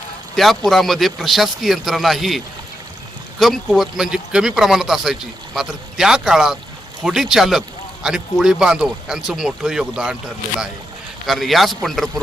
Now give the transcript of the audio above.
त्या पुरामध्ये प्रशासकीय यंत्रणा ही कमकुवत म्हणजे कमी प्रमाणात असायची. मात्र त्या काळात होडी चालक आणि कोळी बांधव यांचं मोठं योगदान ठरलेलं आहे, कारण याच पंढरपूर.